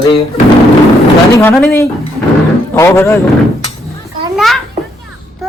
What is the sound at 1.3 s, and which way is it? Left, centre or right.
A man's voice, centre.